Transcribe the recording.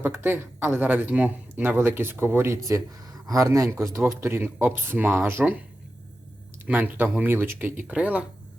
Пекти, але зараз візьму на великій сковорідці, гарненько з двох сторін обсмажу. У мене тут гомілочки і крила.